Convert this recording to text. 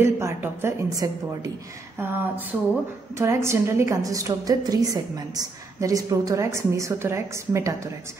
Part of the insect body. So thorax generally consists of the three segments, that is prothorax, mesothorax, metathorax.